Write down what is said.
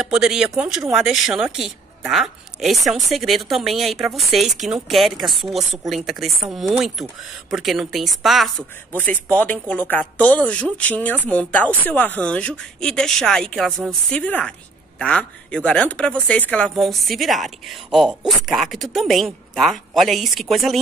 Poderia continuar deixando aqui, tá? Esse é um segredo também aí pra vocês que não querem que a sua suculenta cresça muito, porque não tem espaço. Vocês podem colocar todas juntinhas, montar o seu arranjo e deixar aí que elas vão se virarem, tá? Eu garanto pra vocês que elas vão se virarem. Ó, os cactos também, tá? Olha isso, que coisa linda.